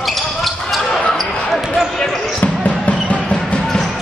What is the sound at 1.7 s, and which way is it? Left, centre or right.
Speech, centre.